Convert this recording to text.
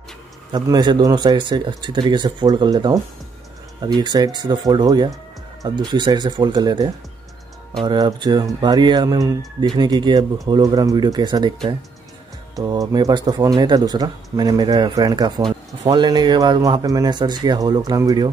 अब मैं इसे दोनों साइड से अच्छी तरीके से फोल्ड कर लेता हूँ। अभी एक साइड से तो फोल्ड हो गया, अब दूसरी साइड से फोल्ड कर लेते हैं। और अब जो बारी है हमें देखने की कि अब होलोग्राम वीडियो कैसा दिखता है। तो मेरे पास तो फ़ोन नहीं था दूसरा, मैंने मेरे फ्रेंड का फ़ोन लेने के बाद वहाँ पे मैंने सर्च किया होलोग्राम वीडियो।